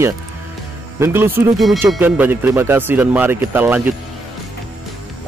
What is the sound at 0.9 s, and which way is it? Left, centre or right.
Speech, centre.